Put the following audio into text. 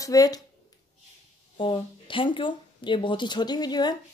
Wait और thank you. ये बहुत ही छोटी वीडियो है।